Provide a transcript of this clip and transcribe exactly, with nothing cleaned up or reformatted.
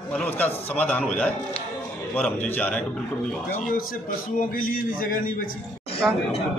मतलब उसका समाधान हो जाए और हम यही चाह रहे हैं कि बिल्कुल नहीं होना चाहिए, क्योंकि उससे पशुओं के लिए भी जगह नहीं बची।